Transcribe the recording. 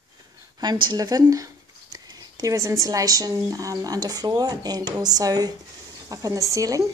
Home to live in. There is insulation underfloor and also up in the ceiling.